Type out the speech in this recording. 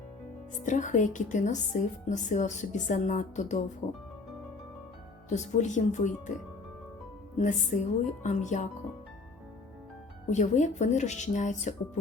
Страхи, які ти носив, носила в собі занадто довго. Дозволь їм вийти. Не силою, а м'яко. Уяви, як вони розчиняються у